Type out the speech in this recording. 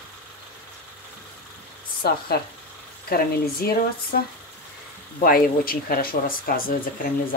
Сахар карамелизироваться. Баев очень хорошо рассказывает за карамелизацию.